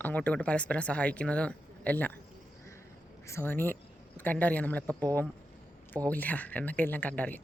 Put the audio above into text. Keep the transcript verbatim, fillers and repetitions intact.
അങ്ങോട്ടും ഇങ്ങോട്ടും പരസ്പരം സഹായിക്കുന്നതും എല്ലാം. സോ ഇനി കണ്ടറിയാം നമ്മളെപ്പോൾ പോവും പോവില്ല എന്നൊക്കെ എല്ലാം കണ്ടറിയാം.